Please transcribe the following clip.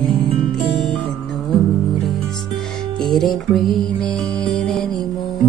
Can't even notice it ain't raining anymore.